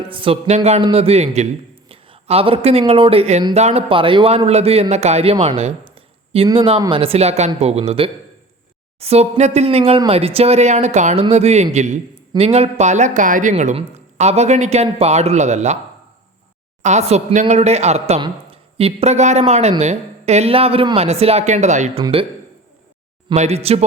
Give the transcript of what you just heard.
സ്വപ്നം കാണുന്നത് എങ്കിൽ അവർക്ക് നിങ്ങളോട് എന്താണ് പറയുവാനുള്ളത് എന്ന കാര്യമാണ് ഇന്ന് നാം മനസ്സിലാക്കാൻ പോകുന്നത്. സ്വപ്നത്തിൽ നിങ്ങൾ മരിച്ചവരെയാണ് കാണുന്നത് എങ്കിൽ നിങ്ങൾ പല കാര്യങ്ങളും അവഗണിക്കാൻ പാടുള്ളതല്ല. ആ സ്വപ്നങ്ങളുടെ അർത്ഥം ഇപ്രകാരമാണെന്ന് എല്ലാവരും മനസ്സിലാക്കേണ്ടതായിട്ടുണ്ട്. മരിച്ചു.